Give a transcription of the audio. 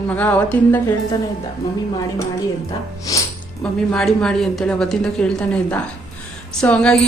ಮಗ ಅವತ್ತಿಂದ ಕೇಳ್ತಾನೆ ಇದ್ದ, ಮಮ್ಮಿ ಮಾಡಿ ಮಾಡಿ ಅಂತ, ಮಮ್ಮಿ ಮಾಡಿ ಮಾಡಿ ಅಂತೇಳಿ ಅವತ್ತಿಂದ ಕೇಳ್ತಾನೆ ಇದ್ದ. ಸೊ ಹಂಗಾಗಿ.